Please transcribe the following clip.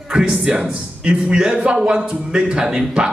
Christians, if we ever want to make an impact.